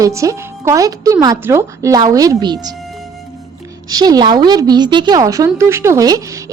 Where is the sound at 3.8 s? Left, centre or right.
Centre.